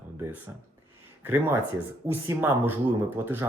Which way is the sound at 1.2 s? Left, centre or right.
Centre.